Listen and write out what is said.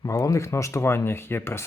В головних налаштуваннях є.